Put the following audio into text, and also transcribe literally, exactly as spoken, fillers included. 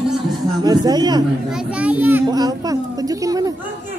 Mazaya. Mazaya. Oh, Alpa, tunjukin mana?